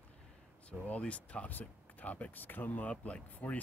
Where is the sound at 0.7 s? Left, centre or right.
Left.